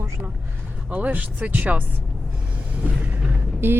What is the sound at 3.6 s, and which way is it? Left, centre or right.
Speech, right.